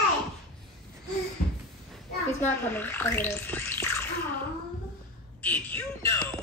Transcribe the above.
He's not coming. Oh, here it is. Did you know?